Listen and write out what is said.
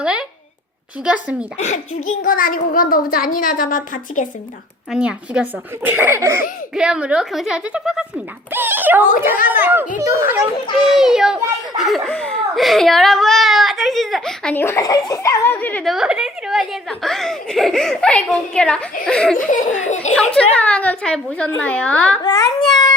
죽였습니다. 죽인 건 아니고 그건 너무 잔인하잖아. 다치겠습니다. 아니야, 죽였어. 그러므로 경찰한테 잡혀갔습니다. 삐용. 잠깐만. 얘 또 화장실 삐용. 여러분, 화장실 아니 화장실 상황을 너무 화장실을 많이 해서 아이고 웃겨라. 청춘 상황극 잘 보셨나요? 안녕.